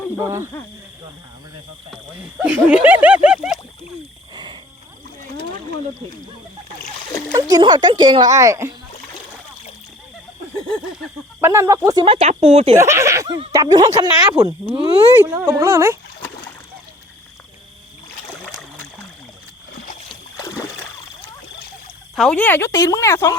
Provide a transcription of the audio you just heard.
บ่ มันกินหอดกางเกงเหรอไอ้ ปานนั้นว่ากูสิมาจับปูติ จับอยู่ทางคันนาพุ่นเฮ้ยตัวบักเลอเลย เถาเนี่ยอยู่ตีนมึงเนี่ยสอง